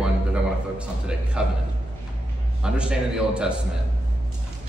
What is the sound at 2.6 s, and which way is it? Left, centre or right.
Speech, centre.